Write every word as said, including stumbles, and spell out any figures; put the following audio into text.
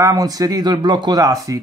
Abbiamo inserito il blocco tasti.